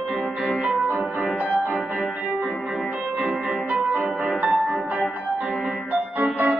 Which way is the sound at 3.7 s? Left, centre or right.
Right.